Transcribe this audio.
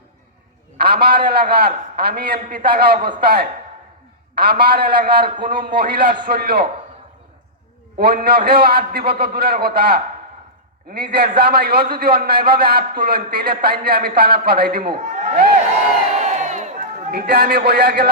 আমার এলাকার, আমি এমপি থাকা অবস্থায় আমার এলাকার কোন মহিলার শরীর অন্য কেউ হাত দিব তো দূরের কথা, নিজের জামাইও যদি অন্যায়ভাবে হাত তুলেন তাইলে তাই আমি থানাত পাঠাই দিব। এটা আমি কইয়া গেলাম।